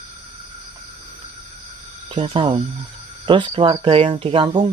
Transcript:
2 tahun. Terus keluarga yang di kampung?